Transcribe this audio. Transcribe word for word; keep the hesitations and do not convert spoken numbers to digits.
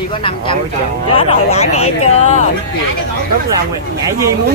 Có năm trăm triệu. Đó rồi quả nghe chưa? Tức là Nhã Di muốn.